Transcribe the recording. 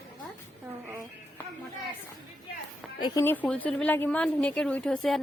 এইখিনি ফুল চুলবিলাক ইমান ধুনীয়াকে ৰুই থৈছে।